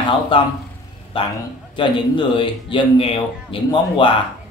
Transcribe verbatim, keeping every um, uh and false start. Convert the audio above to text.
Hảo tâm tặng cho những người dân nghèo những món quà.